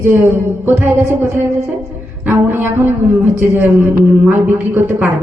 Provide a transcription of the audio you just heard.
যে কোথায় গেছে কোথায় গেছে, না উনি এখন হচ্ছে যে মাল বিক্রি করতে পারবে।